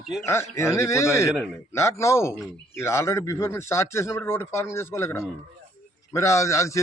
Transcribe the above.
అనేది not now. ఇది already before మీరు స్టార్ట్ చేసినప్పుడు రోడ్డు ఫార్మ్ చేసుకోవాలి ఇక్కడ. మరి అది.